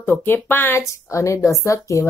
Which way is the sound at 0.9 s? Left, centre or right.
Left.